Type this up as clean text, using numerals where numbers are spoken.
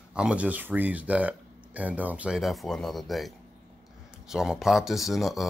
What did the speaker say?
I'm gonna just freeze that and save that for another day. So I'm gonna pop this in the